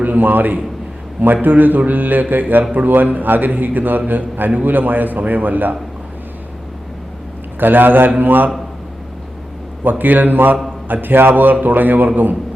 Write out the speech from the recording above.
മാറി മറ്റൊരു തൊഴിലിലേക്ക് ഏർപ്പെടുവാൻ ആഗ്രഹിക്കുന്നവർക്ക് അനുകൂലമായ സമയമല്ല. കലാകാരന്മാർ, വക്കീലന്മാർ, അധ്യാപകർ തുടങ്ങിയവർക്കും.